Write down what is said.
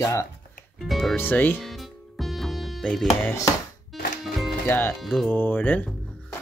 Got Percy, baby ass. Got Gordon.